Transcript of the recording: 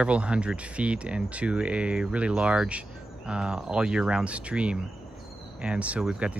Several hundred feet into a really large all year round stream. And so we've got these